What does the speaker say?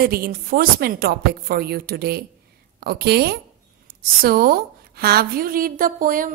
Reinforcement topic for you today. Okay? So, have you read the poem?